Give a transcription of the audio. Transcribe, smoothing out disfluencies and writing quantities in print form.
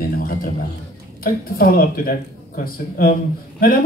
Na makatrabaho. Like to follow up to that question, nalaman